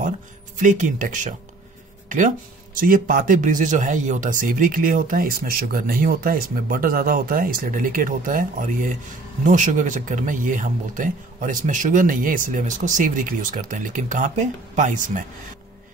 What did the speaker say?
और flaky in texture. Clear? So ये पाते ब्रिजे जो है ये होता है सेवरी के लिए होता है, इसमें शुगर नहीं होता है, इसमें बटर ज़्यादा होता है इसलिए डेलिकेट होता है, और ये नो शुगर के चक्कर में ये हम बोलते हैं, और इसमें शुगर नहीं है इसलिए हम इसको सेवरी के लिए यूज़ करते हैं, लेकिन कहाँ पे? पाइस में।